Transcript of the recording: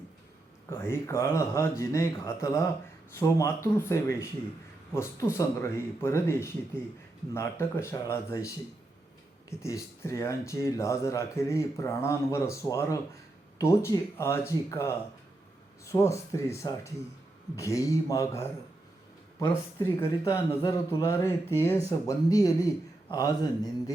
काही काळ हा जिने घातला स्वमातृसेवेशी, वस्तुसंग्रही परदेशी ती नाटकशाळा जैशी. किती स्त्रियांची लाज राखिली प्राणांवर स्वार, तोची आजी का स्वस्त्रीसाठी घेई माघार. परस्त्रीकरिता नजर तुला रे तियेस बंदियली आज निंदी.